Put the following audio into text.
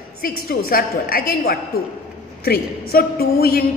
6 2s are 12. Again what? 2, 3. So 2 into